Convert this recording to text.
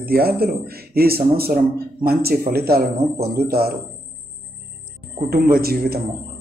విద్యార్థులు ఈ సంవత్సరం మంచి ఫలితాలను పొందుతారు. కుటుంబ జీవితము.